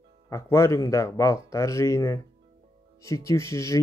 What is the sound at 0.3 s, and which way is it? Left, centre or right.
Speech, centre.